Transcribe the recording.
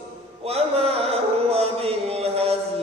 وما هو بالهزل.